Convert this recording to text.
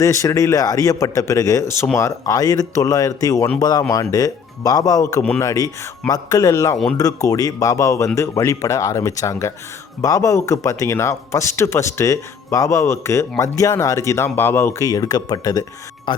ஷிரடியில் அறியப்பட்ட பிறகு சுமார் 1909ஆம் ஆண்டு பாபாவுக்கு முன்னாடி மக்கள் எல்லாம் ஒன்று கூடி பாபாவை வந்து வழிபட ஆரம்பித்தாங்க. பாபாவுக்கு பார்த்தீங்கன்னா ஃபஸ்ட்டு பாபாவுக்கு மத்தியான ஆரத்தி தான் பாபாவுக்கு எடுக்கப்பட்டது.